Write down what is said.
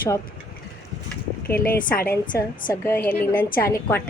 Shop केलं आहे साड्यांचं सगळं, हे लिननचं आणि कॉटन.